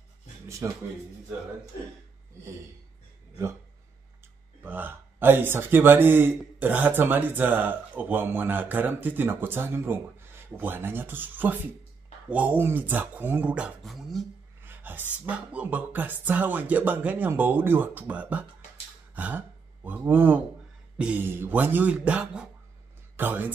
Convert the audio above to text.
Nishina kweli, lo. Ba. Ayi, safike bali raha tsamaliza wa mwana kara mtiti na kotsani mrongo. Wananyatru swafi. Waumidza kundru daguni. Hasibabu amba kastsaha wangia bangani amba udi watru baba. Ha? Wau, de wanyewe dagu. Kawenze.